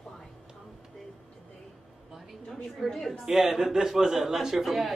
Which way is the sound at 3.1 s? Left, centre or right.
Centre.